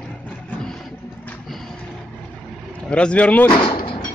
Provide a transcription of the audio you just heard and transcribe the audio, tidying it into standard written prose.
Развернуть.